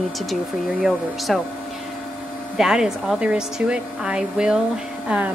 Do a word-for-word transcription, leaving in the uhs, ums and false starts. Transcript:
To do for your yogurt. So that is all there is to it. I will um,